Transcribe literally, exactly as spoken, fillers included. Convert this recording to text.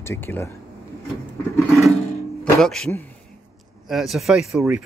Particular production. Uh, it's a faithful reproduction.